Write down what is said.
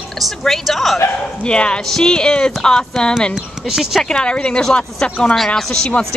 It's a great dog. Yeah, she is awesome, and she's checking out everything. There's lots of stuff going on right now, so she wants to